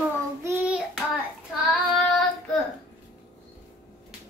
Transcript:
We are taco.